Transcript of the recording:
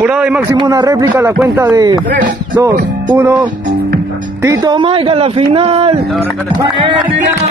Jurado y máximo una réplica a la cuenta de 3, 2, 1. Tito Mike a la final.